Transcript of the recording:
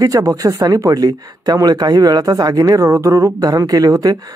आगीच्या भक्ष्यस्थानी पडली. त्यामुळे काही वेळातच आगीने रौद्ररूप धारण केले होते.